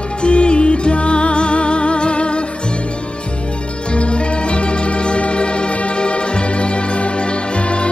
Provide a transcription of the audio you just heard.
Die dag.